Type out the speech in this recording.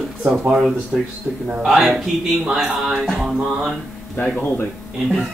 So part of the stick sticking out. I am keeping my eyes on Amon Bag of holding. And his.